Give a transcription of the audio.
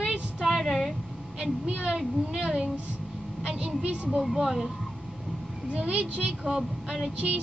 Starter and Millard Nelling's An Invisible Boy. They lead Jacob on a chase.